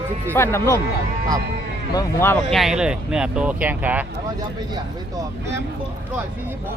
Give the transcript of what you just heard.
ฟันน้ำนม ครับ เบิ่งหัวบักใหญ่เลย เนื้อโตแข้งขา แล้วว่าจะไปเลี้ยงไปต่อแม่ม146